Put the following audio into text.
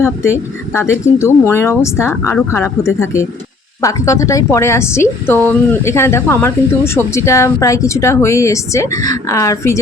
ভাবতে তাদের কিন্তু মনের অবস্থা আরও খারাপ হতে থাকে। বাকি কথাটাই পরে আসছি। তো এখানে দেখো আমার কিন্তু সবজিটা প্রায় কিছুটা হয়েই এসছে, আর ফ্রিজে।